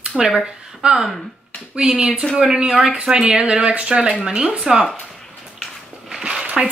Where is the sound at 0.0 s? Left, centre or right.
Centre.